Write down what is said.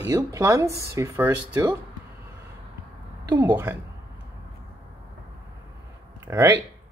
You, plants refers to tumbuhan. All right.